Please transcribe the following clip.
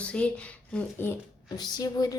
І всі.